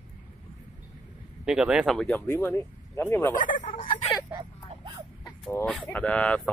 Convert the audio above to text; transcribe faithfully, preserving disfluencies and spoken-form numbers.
Ini katanya sampai jam lima nih. Sekarang jam berapa? Oh, ada.